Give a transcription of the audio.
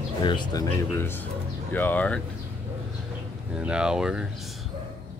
There's the neighbor's yard and ours.